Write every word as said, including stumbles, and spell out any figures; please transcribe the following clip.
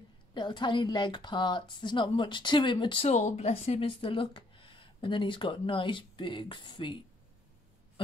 Little tiny leg parts. There's not much to him at all, bless him, is the look. And then he's got nice big feet.